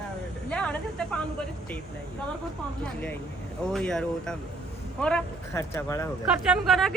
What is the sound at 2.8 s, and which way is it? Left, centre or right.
Speech, centre.